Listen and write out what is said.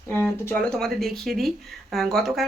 তো চলো তোমাদের দেখিয়ে দিই। গতকাল।